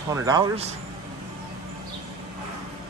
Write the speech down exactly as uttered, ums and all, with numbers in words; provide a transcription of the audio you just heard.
hundred dollars.